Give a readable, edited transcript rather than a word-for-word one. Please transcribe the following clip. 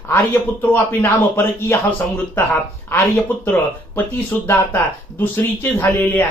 आर्यपुत्रो अपि नाम परकीय संवृत्तः, आर्यपुत्र पती सुद्धा आता दुसरीचे झालेले.